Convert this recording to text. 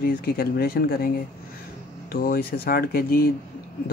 Series की calibration करेंगे। तो इसे 60 kg।